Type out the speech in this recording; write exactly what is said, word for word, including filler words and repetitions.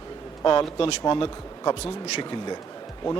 Ağırlık danışmanlık kapsamımız bu şekilde. Onun